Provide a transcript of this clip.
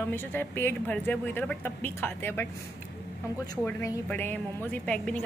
हमेशा, चाहे पेट भर जाए बुरी तरह, बट तब भी खाते हैं। बट हमको छोड़ने ही पड़े हैं मोमोज, ये पैक भी नहीं।